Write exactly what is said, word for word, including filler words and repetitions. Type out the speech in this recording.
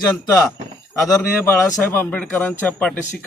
जनता आदरणीय बाळासाहेब आंबेडकरांच्या पाठीशी.